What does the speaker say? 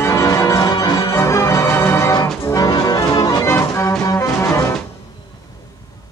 (no speech)